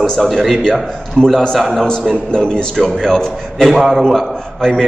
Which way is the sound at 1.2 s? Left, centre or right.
Centre.